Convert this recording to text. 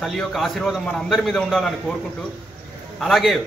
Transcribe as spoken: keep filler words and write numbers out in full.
తల్లి యొక్క ఆశీర్వాదం మన అందరి మీద ఉండాలని కోరుకుంటూ, అలాగే.